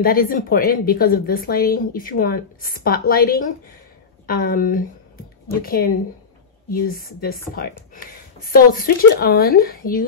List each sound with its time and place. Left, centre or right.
0.0 s a woman's voice: left